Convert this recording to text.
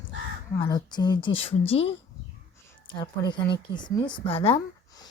আর হচ্ছে যে সুজি, তারপর এখানে কিশমিশ, বাদাম।